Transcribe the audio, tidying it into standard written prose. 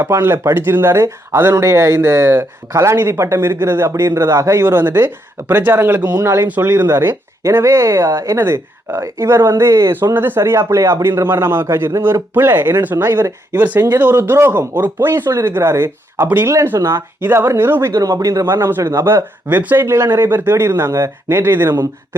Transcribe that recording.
ஜப்பான்ல படிச்சிருந்தாரு, அதனுடைய இந்த கலாநிதி பட்டம் இருக்கிறது அப்படின்றதாக இவர் வந்துட்டு பிரச்சாரங்களுக்கு முன்னாலேயும் சொல்லியிருந்தாரு. எனவே என்னது இவர் வந்து சொன்னது சரியா பிள்ளையா அப்படின்ற மாதிரி நம்ம காய்ச்சிருந்தோம். இவர் பிழை என்னன்னு சொன்னா இவர் செஞ்சது ஒரு துரோகம், ஒரு பொய் சொல்லியிருக்கிறாரு. அப்படி இல்லைன்னு சொன்னா இதை அவர் நிரூபிக்கணும் அப்படின்ற மாதிரி நம்ம சொல்லியிருந்தோம். அப்ப வெப்சைட்ல எல்லாம் நிறைய பேர் தேடி இருந்தாங்க. நேற்றைய தினமும்.